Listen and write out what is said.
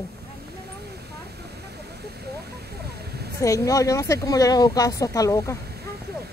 A mí me da un infarto, nena, ¿cómo tú cojas por ahí? Señor, yo no sé cómo yo le hago caso a esta loca. Chacho.